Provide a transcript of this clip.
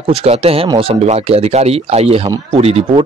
कुछ कहते हैं मौसम विभाग के अधिकारी, आइए हम पूरी रिपोर्ट।